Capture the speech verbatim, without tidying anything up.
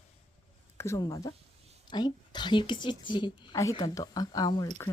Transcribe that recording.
그 손 맞아? 아니, 다 이렇게 씻지. 아니, 그니까 너 아, 아무래도.